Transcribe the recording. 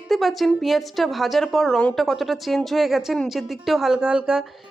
দেখতে পাচ্ছেন পেঁয়াজটা ভাজার পর রঙটা কতটা চেঞ্জ হয়ে গেছে, নিচের দিকটাও হালকা হালকা।